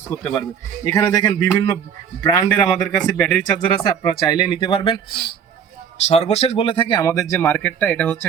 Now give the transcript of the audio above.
করতে পারবেন। এখানে দেখেন বিভিন্ন ব্র্যান্ডের আমাদের কাছে ব্যাটারি চার্জার আছে, আপনারা চাইলে নিতে পারবেন। সর্বশেষ বলে থাকি, আমাদের যে মার্কেটটা এটা হচ্ছে